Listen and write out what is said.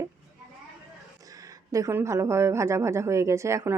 দেখুন ভালোভাবে ভাজা ভাজা হয়ে গেছে। এখন।